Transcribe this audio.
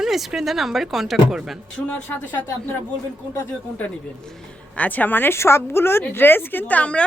Screen নাম্বারে contact করবেন। শোনার সাথে সাথে আপনারা বলবেন কোনটা থেকে কোনটা নেবেন। আচ্ছা, মানে সবগুলো ড্রেস কিন্তু আমরা।